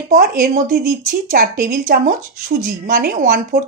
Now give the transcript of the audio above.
এরপর এর মধ্যে দিচ্ছি 4 টেবিল চামচ সুজি, মানে 1/4।